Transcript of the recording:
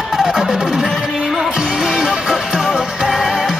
こんなにも君のこと。